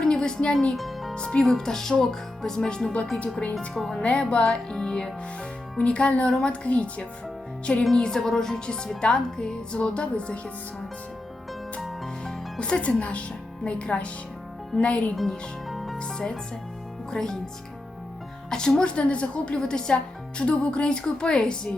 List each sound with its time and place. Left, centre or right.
0.0 s music: centre
0.8 s music: centre
1.1 s speech: centre
3.8 s speech: centre
4.0 s a woman's voice: left
4.4 s a woman's voice: centre
7.9 s a woman's voice: centre
12.5 s a woman's voice: left
15.1 s speech: centre
16.0 s speech: centre
18.5 s a woman's voice: centre